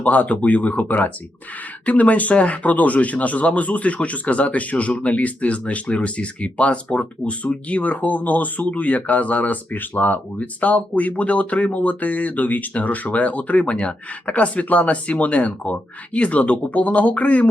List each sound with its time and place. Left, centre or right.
0.0 s speech: left